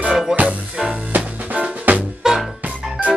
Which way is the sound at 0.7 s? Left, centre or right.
Right.